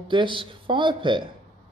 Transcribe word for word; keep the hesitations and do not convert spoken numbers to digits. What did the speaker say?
Disc fire pit.